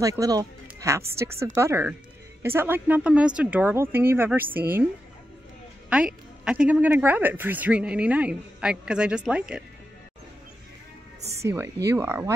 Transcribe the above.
Like little half sticks of butter. Is that like not the most adorable thing you've ever seen? I think I'm gonna grab it for $3.99 because I just like it. Let's see what you are. Why